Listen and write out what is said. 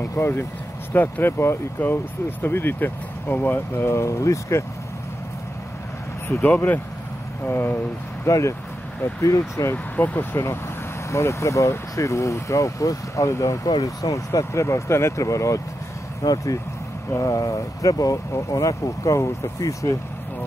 Vam kažem šta treba i kao što vidite, liske su dobre, dalje prilično je pokošeno, možda treba širu ovu travu kositi, ali da vam kažem samo šta treba, šta ne treba raditi. Znači, treba onako kao što piše.